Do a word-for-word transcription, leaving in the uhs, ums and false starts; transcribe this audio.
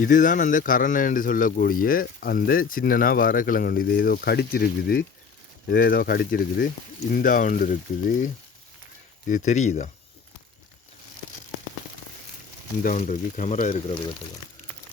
இதுதான் அந்த கரணை என்று சொல்லக்கூடிய அந்த சின்னனா வார கிழங்கு. இது ஏதோ கடிச்சிருக்குது, இது ஏதோ கடிச்சிருக்குது. இந்த ஒன்று இருக்குது, இது தெரியுதா? இந்த ஒன்று இருக்குது, கேமரா இருக்கிற பக்கத்தில்.